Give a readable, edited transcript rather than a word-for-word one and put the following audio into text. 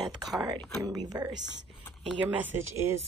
Death card in reverse. And your message is